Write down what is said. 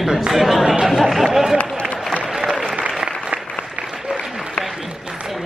Thank you.